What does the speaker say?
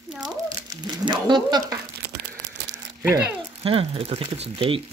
No. No? Here. Yeah, I think it's a date.